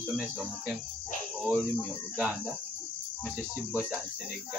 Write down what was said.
Omusomesa omukenkufu ow'olulimi Oluganda, Mrs. Bbosa Nserega.